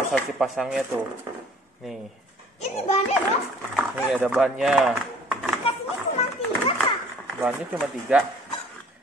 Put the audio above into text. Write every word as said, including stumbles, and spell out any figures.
Harus dipasangnya tuh. Nih. Ini bannya dong. Nih ada bannya. Dikasihnya cuma tiga, Kak. Bannya cuma tiga.